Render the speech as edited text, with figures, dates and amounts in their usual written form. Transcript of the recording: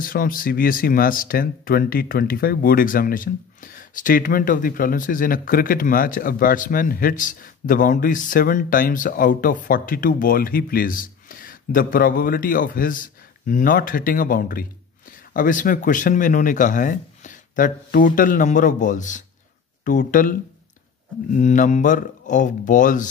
From CBSE Maths 10 2025 board examination. Statement of the problem is, in a cricket match, a batsman hits the boundary 7 times out of 42 ball he plays. The probability of his not hitting a boundary. अब इसमें question में इन्होंने कहा है that total number of balls.